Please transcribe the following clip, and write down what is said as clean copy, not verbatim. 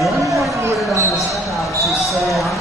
1 point awarded on the step out to Soriano.